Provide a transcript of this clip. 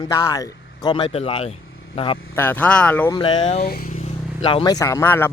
ได้ก็ไม่เป็นไรนะครับ แต่ถ้าล้มแล้ว เราไม่สามารถระ